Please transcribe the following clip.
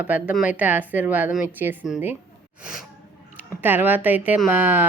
పెద్దమ్మ అయితే ఆశీర్వాదం ఇచ్చేసింది. తర్వాత అయితే మా